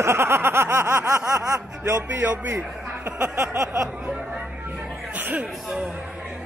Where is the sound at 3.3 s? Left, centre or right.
Right.